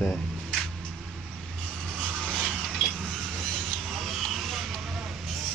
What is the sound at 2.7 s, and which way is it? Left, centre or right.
Vehicle, centre.